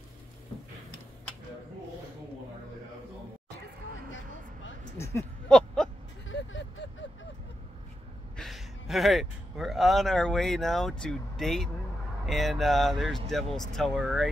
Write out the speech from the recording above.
All right, we're on our way now to Dayton, and there's Devil's Tower right.